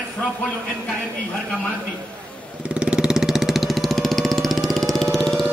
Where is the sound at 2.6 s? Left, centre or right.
Centre.